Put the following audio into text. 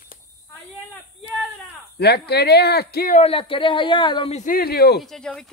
Ahí en la piedra. ¿La querés aquí o la querés allá, a domicilio? Bicho, yo vi que